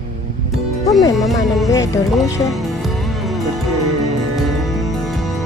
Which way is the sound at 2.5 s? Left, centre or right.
Centre.